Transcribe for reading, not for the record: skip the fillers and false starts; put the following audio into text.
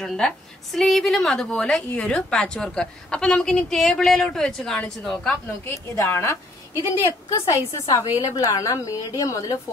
സ്ലീവിലും അതുപോലെ ഈ ഒരു പാച്ച് വർക്ക്. അപ്പൊ നമുക്കിനി ടേബിളിലോട്ട് വെച്ച് കാണിച്ചു നോക്കാം. നോക്കി, ഇതാണ് ഇതിന്റെയൊക്കെ സൈസസ് അവൈലബിൾ ആണ്. മീഡിയം മുതൽ